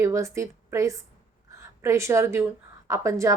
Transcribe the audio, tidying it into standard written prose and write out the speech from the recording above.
व्यवस्थित प्रेशर देऊन आपण ज्या.